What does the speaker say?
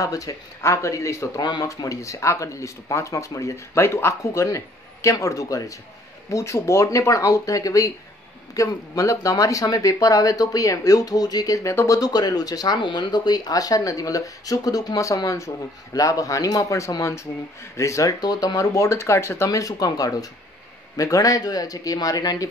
છે, આ કરી લઈશ તો 3 માર્ક્સ મળી જશે, આ કરી લઈશ તો 5 માર્ક્સ મળી જશે. ભાઈ, તું આખું કર ને, કેમ અડધું કરે છે? પૂછું બોર્ડને પણ આવું થાય કે ભાઈ, કે મતલબ તમારી સામે પેપર આવે તો પછી એવું થવું જોઈએ કે મેં તો બધું કરેલું છે, શાનું, મને તો કોઈ આશા જ નથી. મતલબ સુખ દુઃખમાં સમાન છું હું, લાભ હાનિમાં પણ સમાન છું હું. રિઝલ્ટ તો તમારું બોર્ડ જ કાઢશે, તમે શું કામ કાઢો છો? મેં ઘણાએ જોયા છે કે મારે 90.